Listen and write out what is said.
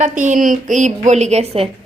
তিন ই বলি গেছে।